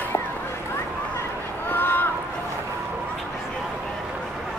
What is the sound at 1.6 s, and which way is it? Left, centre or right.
Run, left.